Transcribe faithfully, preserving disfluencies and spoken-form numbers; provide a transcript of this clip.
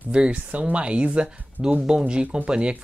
Versão Maísa do Bom Dia e Companhia, que